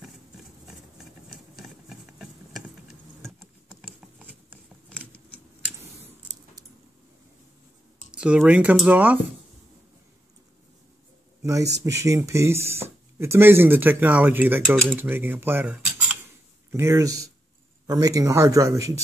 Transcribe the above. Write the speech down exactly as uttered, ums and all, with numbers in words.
So the ring comes off. Nice machine piece. It's amazing the technology that goes into making a platter. And here's, or making a hard drive, I should say.